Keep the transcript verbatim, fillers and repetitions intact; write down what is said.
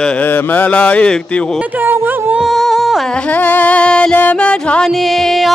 መላእክቲሁ። ቀውሙ ለመድኃኔ።